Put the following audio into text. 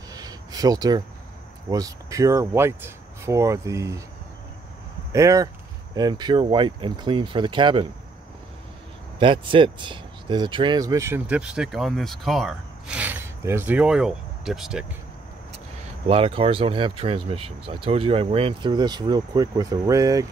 Filter was pure white for the air and pure white and clean for the cabin. That's it. There's a transmission dipstick on this car. There's the oil dipstick. A lot of cars don't have transmissions. I told you I ran through this real quick with a rag.